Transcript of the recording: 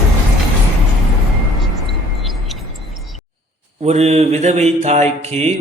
ஒரு விதவை தாய்க்கு